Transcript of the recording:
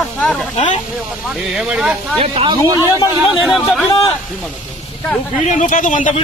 నువ్వు ఏమడిగినా నేనేం చెప్పినా? నువ్వు వీడియో నువ్వు కాదు 100.